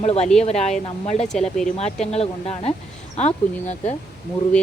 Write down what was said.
നമ്മൾ വലിയവരായ നമ്മളുടെ ചില പെരുമാറ്റങ്ങൾ കൊണ്ടാണ് ആ കുഞ്ഞുങ്ങൾക്ക് മുറിവേൽക്കുന്നത്.